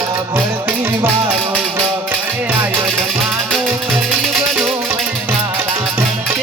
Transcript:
ભરતી વારો છે. અરે આયો જમાનો કળિયુગનો ભાઈ વારા.